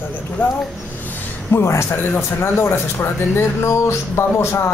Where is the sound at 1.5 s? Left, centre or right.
Left.